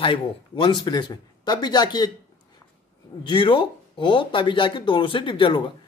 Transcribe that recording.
5 हो ones place में, तब भी जाके एक 0 हो तभी जाके दोनों से डिविजल होगा।